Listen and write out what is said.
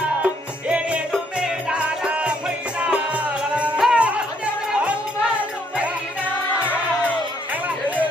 ఏడేడు మేడాల పైన.